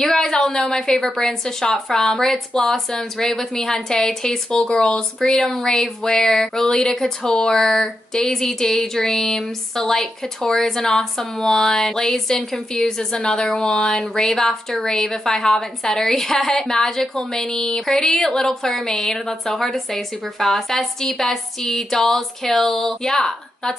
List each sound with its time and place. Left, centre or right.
0.0 s speech: centre
7.2 s speech: left
7.5 s speech: centre